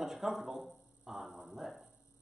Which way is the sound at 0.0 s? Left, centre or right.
Centre.